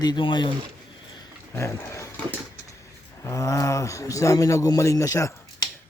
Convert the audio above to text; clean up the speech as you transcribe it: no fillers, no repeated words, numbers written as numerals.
Dito ngayon. Ayan. Gusto namin na gumaling na siya.